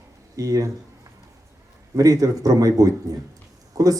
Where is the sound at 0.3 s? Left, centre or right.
Right.